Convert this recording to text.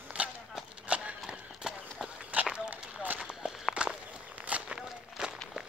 You kind of have to be mentally prepared about it. You don't feed off of that. You know what I mean?